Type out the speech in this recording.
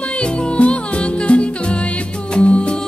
ไม่ขอห่างกันไกลโพ้